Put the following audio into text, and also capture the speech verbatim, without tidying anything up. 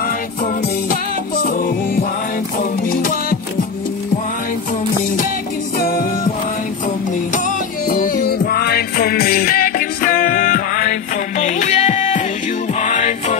Wine for me, slow wine for me, wine for me, slow wine for me. Will you wine for me? Slow wine for me. Will you wine for